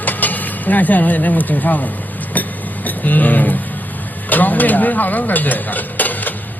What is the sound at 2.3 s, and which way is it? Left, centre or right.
Clink, left.